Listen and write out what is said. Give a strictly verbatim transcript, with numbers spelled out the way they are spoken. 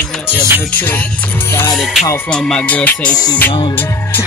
I ever took. Got a call from my girl, say she lonely.